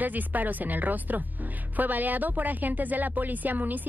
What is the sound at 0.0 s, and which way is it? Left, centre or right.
A woman's voice, right.